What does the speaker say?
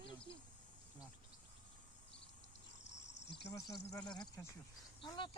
Ya. Diklemesine biberler hep kesiyor. Allah.